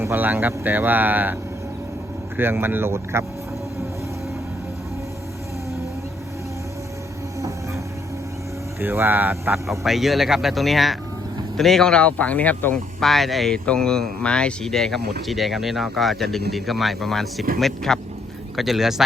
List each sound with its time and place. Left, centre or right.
0.0 s speech: right
7.3 s a sound: right
8.8 s speech: right
9.6 s speech: centre; by 12.7 s left
12.7 s speech: centre